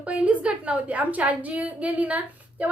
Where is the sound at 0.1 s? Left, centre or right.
Right.